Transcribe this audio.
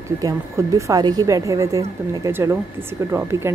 क्योंकि हम खुद भी फ़ारिग ही बैठे हुए थे, तो हमने कहा चलो किसी को ड्रॉप ही करना।